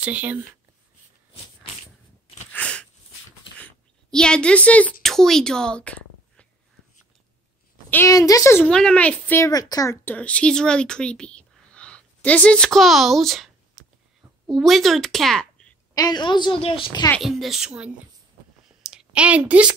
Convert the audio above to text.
To him. Yeah, this is Toy Dog. And this is one of my favorite characters. He's really creepy. This is called Withered Cat. And also there's cat in this one. And this